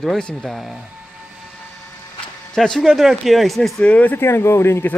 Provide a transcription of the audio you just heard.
하겠습니다. 자, 출고하도록 할게요. 엑스맥스 세팅하는 거 의뢰인님께서.